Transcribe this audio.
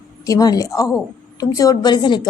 ती म्हणले, अहो, तुमचे ओठ बरे झाले का?